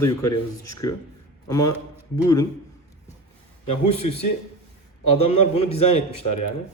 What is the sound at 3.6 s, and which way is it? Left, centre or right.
Speech, left.